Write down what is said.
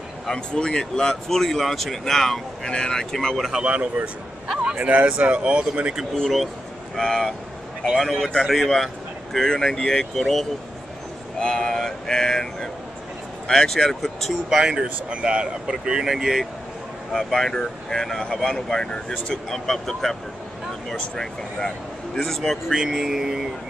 I'm fully launching it now, and then I came out with a Habano version. Oh, awesome. And that is all Dominican puro, Habano Vuelta Arriba, Criollo 98, Corojo, and I actually had to put two binders on that. I put a Criollo 98 binder and a Habano binder just to amp up the pepper and the more strength on that. This is more creamy,